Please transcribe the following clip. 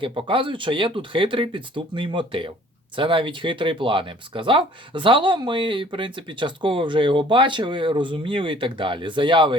Показують, що є тут хитрий підступний мотив. Це навіть хитрий план, я б сказав. Загалом ми, в принципі, частково вже його бачили, розуміли і так далі. Заяви.